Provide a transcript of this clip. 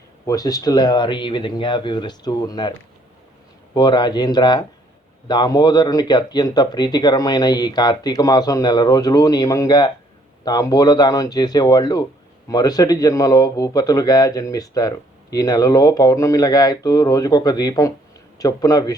వశిష్ఠుల వారు ఈ విధంగా వివరిస్తూ ఉన్నారు. ఓ రాజేంద్ర, దామోదరునికి అత్యంత ప్రీతికరమైన ఈ కార్తీక మాసం నెల రోజులు నియమంగా తాంబూల దానం చేసేవాళ్ళు మరుసటి జన్మలో భూపతులుగా జన్మిస్తారు. ఈ నెలలో పౌర్ణమి లగాయతు రోజుకొక దీపం చొప్పున.